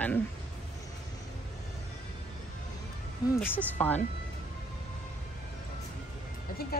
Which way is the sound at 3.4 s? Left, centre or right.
Centre.